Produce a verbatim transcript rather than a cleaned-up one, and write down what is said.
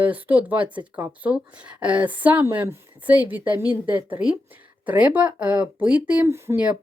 сто двадцять капсул. Саме цей вітамін Д три треба пити.